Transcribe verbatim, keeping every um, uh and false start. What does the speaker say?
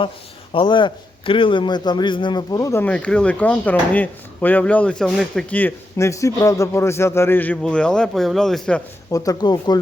Але крили ми там різними породами, крили кантером, і появлялися в них такі, не всі, правда, поросята рижі були, але появлялися от такого кольору.